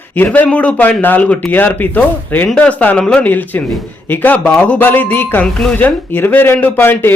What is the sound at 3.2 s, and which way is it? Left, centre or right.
Speech, left.